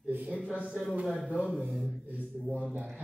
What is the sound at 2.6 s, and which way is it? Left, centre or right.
Speech, right.